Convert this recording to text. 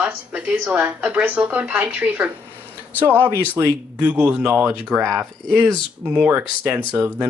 Methuselah, a bristlecone pine tree from. So obviously Google's knowledge graph is more extensive than